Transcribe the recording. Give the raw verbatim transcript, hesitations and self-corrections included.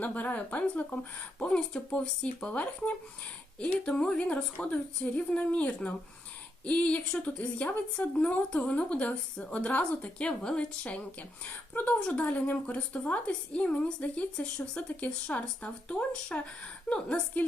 Набираю пензликом повністю по всій поверхні, і тому він розходується рівномірно. І якщо тут і з'явиться дно, то воно буде ось одразу таке величеньке. Продовжу далі ним користуватись, і мені здається, що все-таки шар став тонше. Ну, наскільки